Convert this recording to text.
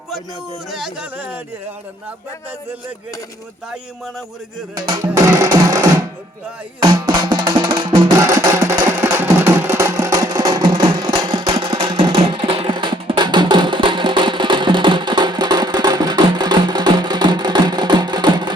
பொண்ணு ஊரே கலடி, அட நான் பெத்த செல்ல கிளி, தாய் மன உருகுற தாய்.